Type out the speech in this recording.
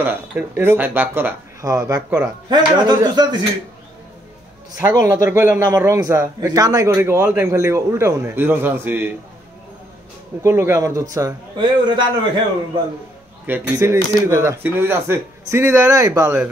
এরকম ভাগ করা। হ্যাঁ, ভাগ করা। হ্যাঁ, তোর দুসরা দিছি। ছাগল না, তোর কইলাম না আমার রং চা। কানাই করে অল টাইম খালি উল্টা হুনে। ওই রং চা আনছি। কোন লোকে আমার দুধ চা? ওই ওরে দানবে খেয়ে ভালো। কে কি? চিনি, চিনি দে যা। চিনি ওই আছে। চিনি দেয় নাই বালের।